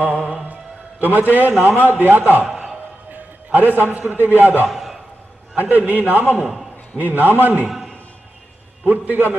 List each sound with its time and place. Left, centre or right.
0.5 s mantra: right
1.3 s a man's voice: right
3.1 s a sound: right
4.2 s a man's voice: right
4.6 s a man's voice: centre
5.6 s a man's voice: right
8.8 s a man's voice: right